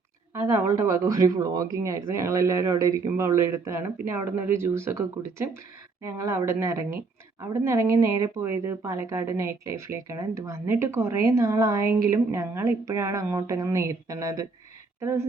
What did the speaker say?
അത് അവളുടെ വക ഒരു വ്ളോഗിങ് ആയിരുന്നു. ഞങ്ങളെല്ലാവരും അവിടെ ഇരിക്കുമ്പോൾ അവളെടുത്തതാണ്. പിന്നെ അവിടെ നിന്നൊരു ജ്യൂസൊക്കെ കുടിച്ച് ഞങ്ങൾ അവിടെ നിന്ന് ഇറങ്ങി. അവിടെ നിന്ന് ഇറങ്ങി നേരെ പോയത് പാലക്കാട് നൈറ്റ് ലൈഫിലേക്കാണ്. ഇത് വന്നിട്ട് കുറേ നാളായെങ്കിലും ഞങ്ങളിപ്പോഴാണ് അങ്ങോട്ടങ്ങ് എത്തുന്നത്. ഇത്ര ദിവസം.